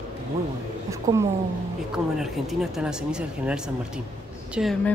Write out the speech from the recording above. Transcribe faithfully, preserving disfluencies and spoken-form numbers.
Muy bueno. Es como... Es como en Argentina está la ceniza del general San Martín. Che, me